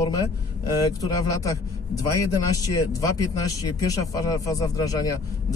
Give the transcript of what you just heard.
Która w latach 2011, 2015, pierwsza faza wdrażania.